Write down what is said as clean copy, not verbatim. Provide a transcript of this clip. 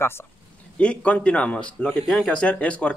Casa. Y continuamos. Lo que tienen que hacer es cortar.